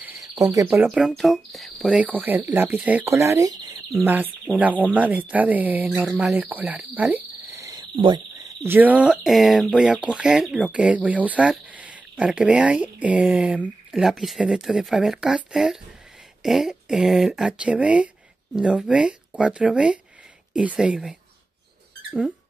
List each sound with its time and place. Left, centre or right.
0.0 s bird: centre
0.8 s speech: centre
8.6 s speech: centre